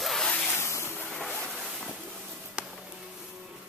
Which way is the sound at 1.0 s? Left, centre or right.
Centre.